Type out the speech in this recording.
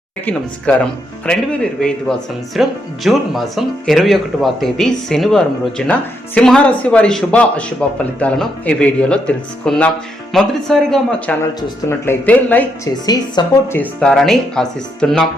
అందరికీ నమస్కారం. 2025వ సంవత్సరం జూన్ మాసం 21వ తేదీ శనివారం రోజున సింహరాశి వారి శుభ అశుభ ఫలితాలను ఈ వీడియోలో తెలుసుకుందాం. మొదటిసారిగా మా ఛానల్ చూస్తున్నట్లయితే లైక్ చేసి సపోర్ట్ చేస్తారని ఆశిస్తున్నాం.